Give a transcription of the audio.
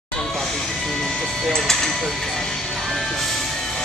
25, 315, and just failed at 335.